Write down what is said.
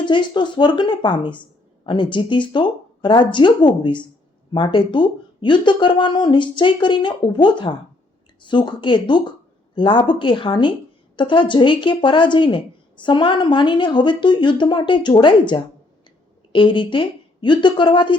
જઈશ તો સ્વર્ગને પામીશ અને જીતીશ તો રાજ્ય ભોગવીશ. માટે તું યુદ્ધ કરવાનો નિશ્ચય કરીને ઊભો થા. સુખ કે દુઃખ, લાભ કે હાનિ તથા જય કે પરાજયને સમાન માનીને હવે તું યુદ્ધ માટે જોડાઈ જા. એ રીતે યુદ્ધ કરવાથી.